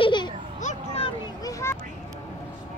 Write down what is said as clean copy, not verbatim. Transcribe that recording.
Look, Mommy, we have.